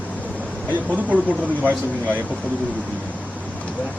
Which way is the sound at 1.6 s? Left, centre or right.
Right.